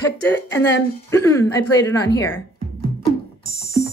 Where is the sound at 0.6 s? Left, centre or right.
Left.